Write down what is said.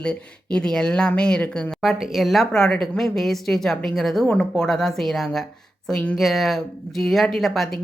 இது எல்லாமே இருக்குங்க. பட் எல்லா ப்ராடக்ட்டுக்குமே வேஸ்டேஜ் அப்படிங்கிறது ஒன்று போட தான் செய்கிறாங்க. ஸோ இங்கே ஜிஆர்டியில் பார்த்தீங்க.